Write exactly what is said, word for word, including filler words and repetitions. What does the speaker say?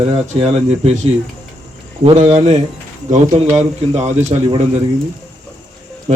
చేయాలని చెప్పేసి కోరగానే గౌతమ్ గారు కింద ఆదేశాలు ఇవ్వడం జరిగింది.